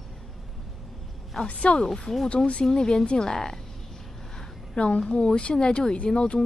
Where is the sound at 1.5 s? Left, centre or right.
Left.